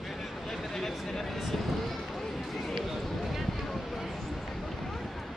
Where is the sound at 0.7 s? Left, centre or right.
Centre.